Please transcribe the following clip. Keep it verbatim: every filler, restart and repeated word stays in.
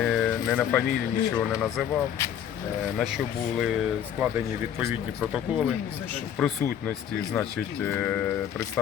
Не на фамілію нічого не називав, е, на що були складені відповідні протоколи в присутності, значить, е, представників.